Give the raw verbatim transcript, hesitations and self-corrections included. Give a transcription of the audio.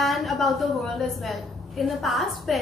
And about the world as well. In the past,